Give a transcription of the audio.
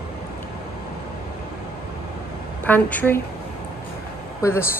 Pantry with a